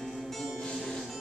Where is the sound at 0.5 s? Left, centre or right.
Left.